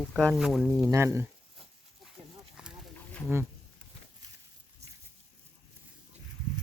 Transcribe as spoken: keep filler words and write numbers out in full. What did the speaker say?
กันนู่นนี่นั่น อืม